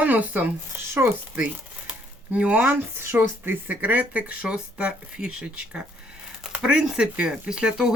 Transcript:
Бонусом шостий нюанс, шостий секретик, шоста фішечка. В принципі, після того,